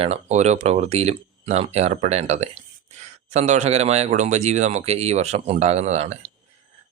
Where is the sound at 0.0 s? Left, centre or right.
Right.